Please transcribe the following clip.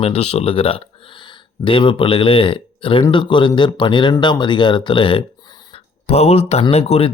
என்று சொல்லுகிறார். தேவ பிள்ளைகளே, 2 கொரிந்தியர் 12ஆம் அதிகாரத்தில் பவுல் தன்னை குறித்து.